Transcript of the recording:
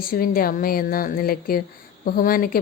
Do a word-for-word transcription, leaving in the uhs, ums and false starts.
യേശുവിന്റെ അമ്മയെന്ന നിലയ്ക്ക് ബഹുമാനിക്ക.